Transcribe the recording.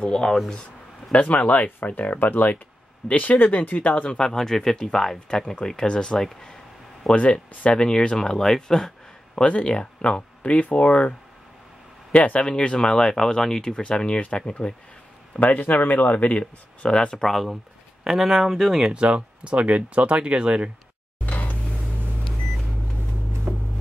Vlogs. That's my life right there. But like, it should have been 2,555 technically, because it's like, was it 7 years of my life? Was it? Yeah. No. 3, 4, yeah, 7 years of my life. I was on YouTube for 7 years technically. But I just never made a lot of videos, so that's the problem. And then now I'm doing it, so it's all good. So I'll talk to you guys later.